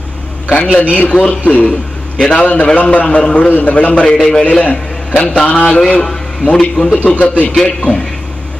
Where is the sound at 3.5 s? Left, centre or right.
Left.